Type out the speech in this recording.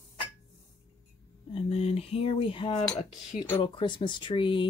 And then here we have a cute little Christmas tree.